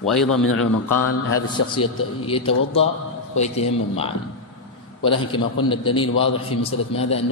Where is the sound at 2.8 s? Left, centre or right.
Centre.